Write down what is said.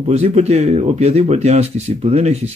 Οπωσδήποτε, οποιαδήποτε άσκηση που δεν έχει